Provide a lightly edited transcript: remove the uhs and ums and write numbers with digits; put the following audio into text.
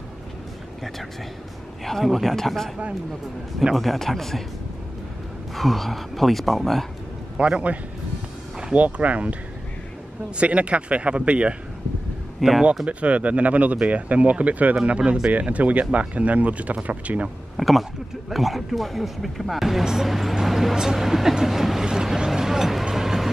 Get a taxi. Yeah, I think we'll get a taxi. I think we'll get a taxi. Police boat there. Why don't we walk round, sit in a cafe, have a beer, then walk a bit further, and then have another beer, then walk a bit further and have another beer until we get back, and then we'll just have a frappuccino. Come on. Come on. To what used to be command. Yes.